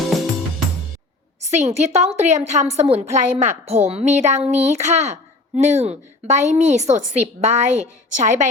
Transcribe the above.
สิ่งที่ต้องเตรียมทำสมุนไพรหมักผมมีดังนี้ค่ะ 1. ใบหมี่สด 10 ใบ ใช้ใบ